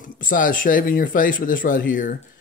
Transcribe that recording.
Besides shaving your face with this right here,